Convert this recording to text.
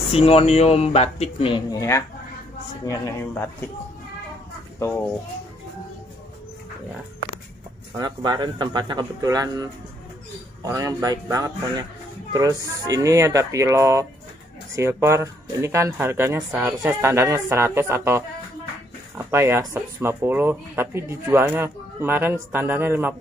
Syngonium batik nih ya. Syngonium batik tuh ya. Soalnya kemarin tempatnya kebetulan orang yang baik banget pokoknya. Terus ini ada pilo silver. Ini kan harganya seharusnya standarnya 100 atau apa ya, 150, tapi dijualnya kemarin standarnya 50.